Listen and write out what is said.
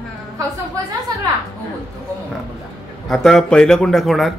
खाऊ संपवायचा सगळा. हो बोलतो, हो मम्मा बोला. आता पहिलं कोण दाखवणार?